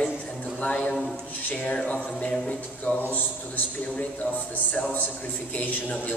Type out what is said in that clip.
And the lion's share of the merit goes to the spirit of the self-sacrification of the